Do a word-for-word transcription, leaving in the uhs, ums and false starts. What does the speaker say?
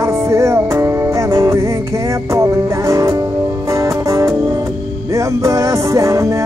To feel, and the rain can't falling down. Everybody standing there.